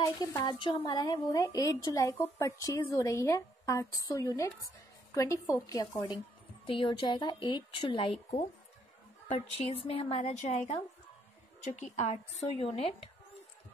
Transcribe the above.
के बाद जो हमारा है वो है 8 जुलाई को परचेज हो रही है 800 यूनिट्स 24 के अकॉर्डिंग। तो ये हो जाएगा 8 जुलाई को परचेज में हमारा जाएगा, जो कि 800 यूनिट।